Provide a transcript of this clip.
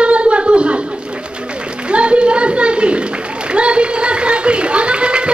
Tangan buat Tuhan. Lebih keras lagi, lebih keras lagi. Anak-anak.